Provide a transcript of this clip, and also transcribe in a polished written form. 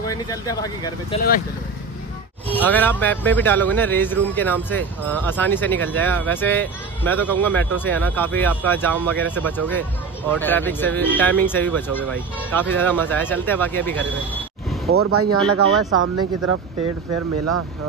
कोई नहीं, चलते हैं बाकी घर पे। चले भाई। अगर आप मैप में भी डालोगे ना रेज रूम के नाम से, आसानी से निकल जाएगा। वैसे मैं तो कहूँगा मेट्रो से आना, काफ़ी आपका जाम वगैरह से बचोगे और ट्रैफिक से भी, टाइमिंग से भी बचोगे भाई। काफ़ी ज़्यादा मज़ा आया। चलते हैं बाकी अभी घर पे। और भाई यहाँ लगा हुआ है सामने की तरफ ट्रेड फेयर मेला।